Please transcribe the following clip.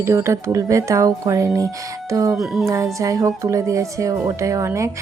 ভিডিওটা তুলবে, তাও করেনি। তো যাই হোক, তুলে দিয়েছে, ওটাই অনেক।